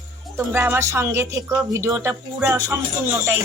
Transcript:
তোমরা আমার সঙ্গে থেকো, ভিডিওটা পুরো সম্পূর্ণটাই।